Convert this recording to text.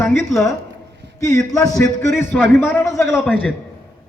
सांगितलं की इथला शेतकरी स्वाभिमानानं जगला पाहिजे.